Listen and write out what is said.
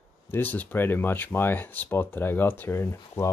This is pretty much my spot that I got here in Fukuoka.